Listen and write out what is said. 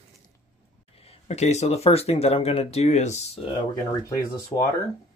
Okay, so the first thing that I'm going to do is we're going to replace this water.